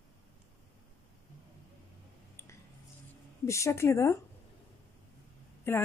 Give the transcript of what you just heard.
بالشكل ده.